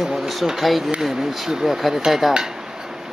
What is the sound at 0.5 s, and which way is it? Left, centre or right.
Speech, centre.